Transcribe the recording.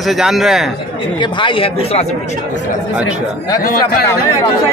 से जान रहे हैं? इनके भाई है, दूसरा से पूछिए, दूसरा से। अच्छा। दूसरा बताओ।